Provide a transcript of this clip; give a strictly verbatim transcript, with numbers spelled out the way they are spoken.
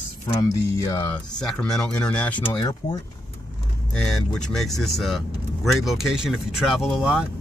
From the uh, Sacramento International Airport, and which makes this a great location if you travel a lot.